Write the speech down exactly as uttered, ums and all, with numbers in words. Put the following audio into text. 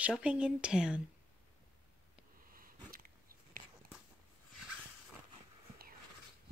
Shopping in town.